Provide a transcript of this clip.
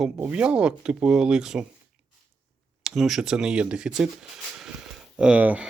Об'явах типу OLX. Ну, що це не є дефіцит.